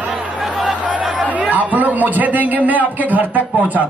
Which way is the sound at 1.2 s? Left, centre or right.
Right.